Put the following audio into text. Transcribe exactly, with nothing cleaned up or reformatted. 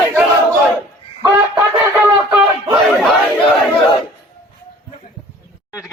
গোলাপ গেল কই?